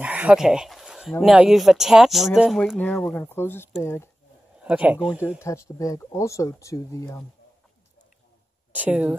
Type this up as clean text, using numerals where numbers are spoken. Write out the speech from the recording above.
Okay. Now you've attached Now we have some weight in there. We're going to close this bag. Okay. We're going to attach the bag also to the To.